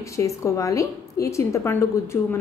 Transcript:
చేసుకోవాలి. ఈ చింతపండు గుజ్జు.